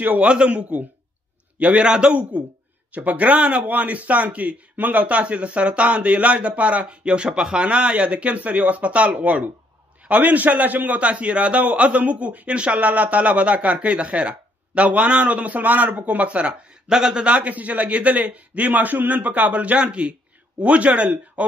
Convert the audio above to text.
یو عزم وکړو، یو اراده وکړو چې په ګران افغانستان کې موږ او تاسې د سرطان د علاج لپاره یو شفاخانه یا د کینسر یو هسپتال غواړو. او انشاءالله چې موږ او تاسې اراده او عزم وکړو، انشاءالله الله تعالی به دا کار کوي د خیره، د افغانانو د مسلمانانو په کومک سره. دغلته دا کسې چې لګېدلې، دې ماشوم نن په کابل جان کې وجړل او.